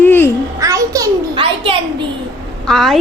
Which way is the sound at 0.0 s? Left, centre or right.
Centre.